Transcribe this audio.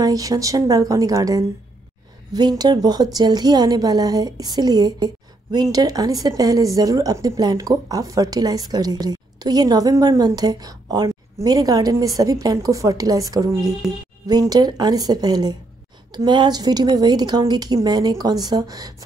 My sunshine balcony garden. Winter बहुत जल्द ही आने वाला है, इसलिए विंटर आने से पहले ज़रूर अपने प्लांट को आप फर्टिलाइज करें। तो ये नवंबर मंथ है और मेरे गार्डन में सभी प्लांट को फर्टिलाइज करूँगी विंटर आने से पहले। तो मैं आज वीडियो में वही दिखाऊंगी कि मैंने कौन सा।